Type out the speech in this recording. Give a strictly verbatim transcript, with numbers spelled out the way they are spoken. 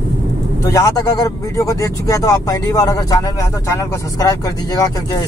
तो यहाँ तक अगर वीडियो को देख चुके हैं तो आप पहली बार अगर चैनल में है तो चैनल को सब्सक्राइब कर दीजिएगा, क्योंकि।